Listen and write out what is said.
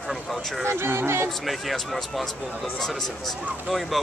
Permaculture, hopes of making us more responsible global citizens. Knowing about